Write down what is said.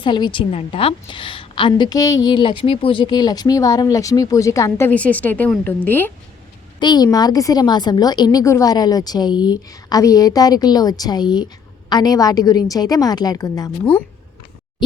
సెలవిచ్చిందంట. అందుకే ఈ లక్ష్మీ పూజకి, లక్ష్మీవారం లక్ష్మీ పూజకి అంత విశిష్టత అయితే ఉంటుంది. అయితే ఈ మార్గశిర మాసంలో ఎన్ని గురువారాలు వచ్చాయి, అవి ఏ తారీఖుల్లో వచ్చాయి అనే వాటి గురించి అయితే మాట్లాడుకుందాము.